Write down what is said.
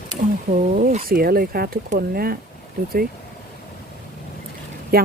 โอ้โห เสียเลยค่ะทุกคนเนี่ย ดูสิ